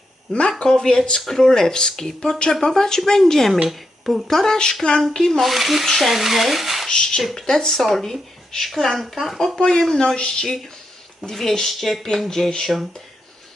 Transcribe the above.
Makowiec królewski. Potrzebować będziemy 1,5 szklanki mąki pszennej, szczyptę soli, szklanka o pojemności 250.